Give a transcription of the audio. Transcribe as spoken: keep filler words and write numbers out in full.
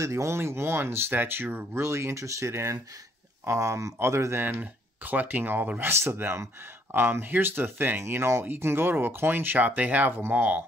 The only ones that you're really interested in, um, other than collecting all the rest of them. Um, here's the thing, you know, you can go to a coin shop, they have them all.